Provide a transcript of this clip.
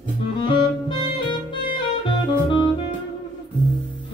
(no speech)